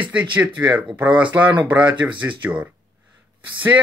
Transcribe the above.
Чистый четверг у православных братьев и сестер. Все.